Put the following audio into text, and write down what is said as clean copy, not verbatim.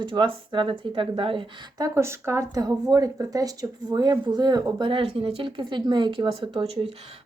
Вас зрадити і так далі. Також карти говорять про те, щоб ви були обережні не тільки з людьми, які вас оточують,